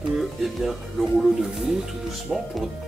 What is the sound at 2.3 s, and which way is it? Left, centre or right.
Speech, left.